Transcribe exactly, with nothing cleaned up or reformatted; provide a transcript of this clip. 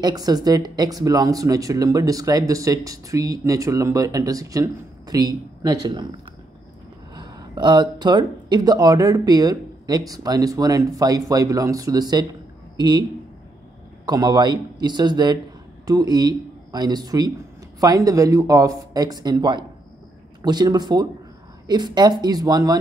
X such that x belongs to natural number, describe the set three natural number intersection three natural number. Uh, third, if the ordered pair x minus one and five y belongs to the set A comma y is such that two a minus three, find the value of x and y. Question number four, if f is one one.